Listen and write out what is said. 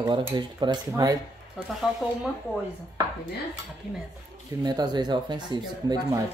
Agora vejo que parece que vai... Só tá faltou uma coisa. A pimenta? A pimenta. Pimenta às vezes é ofensivo, se comer demais.